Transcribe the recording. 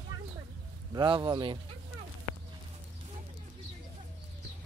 برافو أمين.